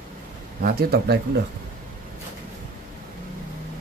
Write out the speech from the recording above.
Đó, tiếp tục đây cũng được.